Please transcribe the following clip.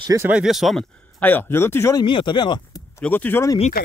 Você vai ver só, mano. Aí, ó, jogando tijolo em mim, ó, tá vendo, ó? Jogou tijolo em mim, cara.